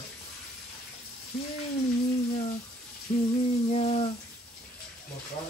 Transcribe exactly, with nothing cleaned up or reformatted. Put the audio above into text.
Sí, mi niño, mi niño.